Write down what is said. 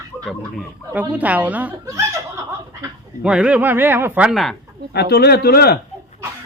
กับหมู่นี่ กับผู้เฒ่าเนาะ ห่วยเรื่องมาแม่มาฝันน่ะ อ่ะตัวเลือตัวเลือ